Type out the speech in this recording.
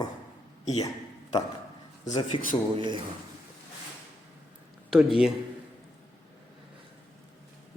О, є. Так. Зафіксував я його. Тоді.